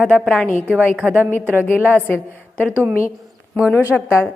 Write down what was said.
एखादा प्राणी किंवा एखादा मित्र गेला असेल तर तुम्ही म्हणू शकता.